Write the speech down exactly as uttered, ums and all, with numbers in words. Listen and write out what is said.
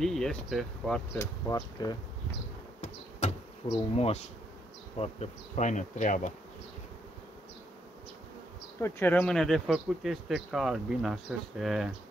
Este foarte, foarte frumos, foarte faină treaba. Tot ce rămâne de făcut este ca albina să se